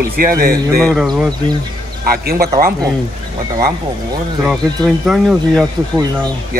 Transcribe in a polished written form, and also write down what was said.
Policía de... Sí, yo me gradué aquí. Aquí en Huatabampo. Sí. Huatabampo, órale. Trabajé 30 años y ya estoy jubilado.